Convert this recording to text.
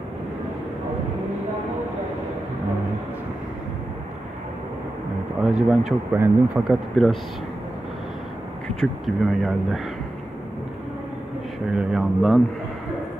Evet. Evet, aracı ben çok beğendim fakat biraz küçük gibime geldi. Şöyle yandan.